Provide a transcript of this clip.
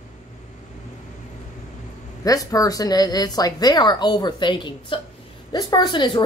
This person, it's like they are overthinking. So this person is